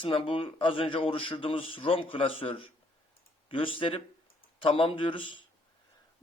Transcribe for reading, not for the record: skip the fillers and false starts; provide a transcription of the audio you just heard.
Bu az önce oluşturduğumuz ROM klasör gösterip tamam diyoruz.